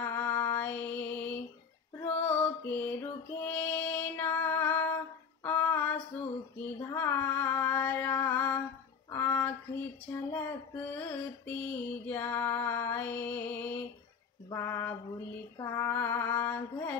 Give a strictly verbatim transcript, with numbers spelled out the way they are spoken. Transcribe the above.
आए। रोके रुके ना आंसू की धारा, आँख छलकती जाए। बाबुल का घर।